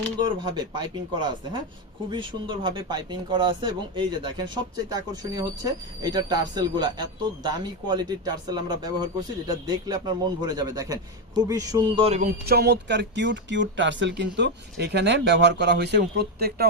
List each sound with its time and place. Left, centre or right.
0.2 s speech: centre
2.0 s speech: centre
12.5 s speech: right